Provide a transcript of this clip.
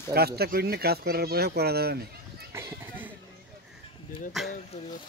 কাজটা করিনি, কাজ করার পরে করা যাবে না।